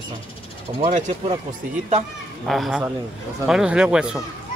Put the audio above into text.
Como ahora eché pura costillita, no salen. Ahora no salió hueso.